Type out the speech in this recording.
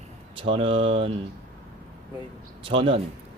저는.